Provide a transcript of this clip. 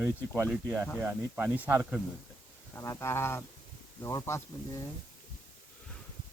नळीची quality आहे आणि पाणी सारखं मिळतं. कारण आता जवळपास म्हणजे.